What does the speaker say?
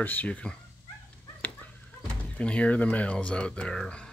You can hear the males out there.